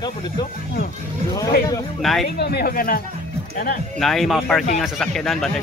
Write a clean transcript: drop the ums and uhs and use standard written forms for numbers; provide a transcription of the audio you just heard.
Naay mga parking nga sasakyanan, bantay.